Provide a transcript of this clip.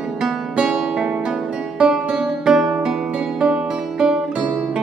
(no speech)